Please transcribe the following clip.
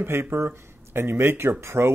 Paper and you make your pro